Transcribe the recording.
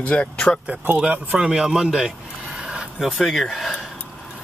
Exact truck that pulled out in front of me on Monday. Go figure.